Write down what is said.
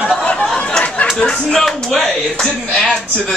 There's no way. It didn't add to the